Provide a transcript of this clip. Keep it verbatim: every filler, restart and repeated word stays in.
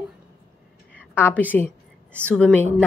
आप इसे सुबह में।